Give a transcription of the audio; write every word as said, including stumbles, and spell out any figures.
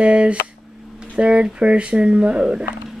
Is third person mode.